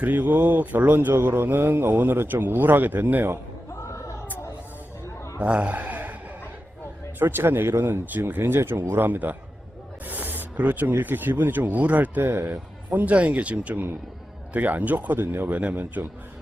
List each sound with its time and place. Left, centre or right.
0.0 s speech: right
3.8 s a sound: left
5.4 s a sound: right
7.2 s speech: right
12.2 s speech: right
12.9 s speech: right